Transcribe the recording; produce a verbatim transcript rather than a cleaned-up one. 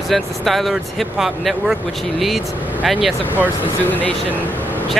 Represents the Stylords Hip Hop Network, which he leads, and yes, of course, the Zulu Nation.